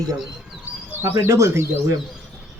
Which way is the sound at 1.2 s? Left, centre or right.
Right.